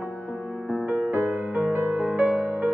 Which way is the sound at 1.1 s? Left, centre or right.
Right.